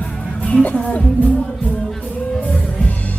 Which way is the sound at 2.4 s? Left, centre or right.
Left.